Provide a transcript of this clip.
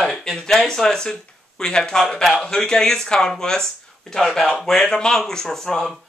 In today's lesson, we have talked about who Genghis Khan was, we talked about where the Mongols were from,